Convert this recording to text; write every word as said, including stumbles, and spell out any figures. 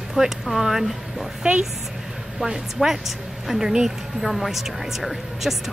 Put on your face when it's wet underneath your moisturizer, just to